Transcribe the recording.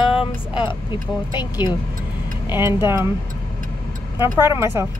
Thumbs up, people. Thank you. And I'm proud of myself.